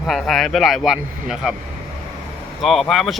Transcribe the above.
ห่างหายไปหลายวันนะครับ ก็พามาช